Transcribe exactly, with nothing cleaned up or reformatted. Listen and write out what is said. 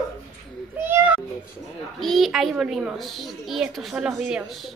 Y ahí volvimos. Y estos son los videos.